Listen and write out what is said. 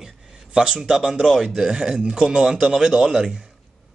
Farsi un tab Android con 99 dollari.